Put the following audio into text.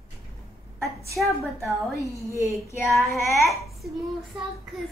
अच्छा बताओ ये क्या है? समोसा।